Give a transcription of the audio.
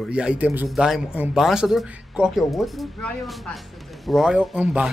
E aí temos o Diamond Ambassador. Qual que é o outro? Royal Ambassador. Royal Ambassador.